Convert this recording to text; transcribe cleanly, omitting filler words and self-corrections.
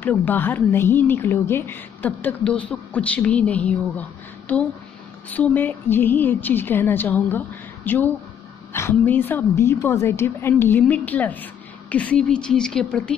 लोग बाहर नहीं निकलोगे तब तक दोस्तों कुछ भी नहीं होगा। तो मैं यही एक चीज़ कहना चाहूँगा, जो हमेशा B positive and limitless, किसी भी चीज़ के प्रति।